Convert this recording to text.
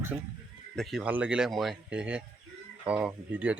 দেখি ভাল লাগিলে, মই সেয়েহে ভিডিঅ'।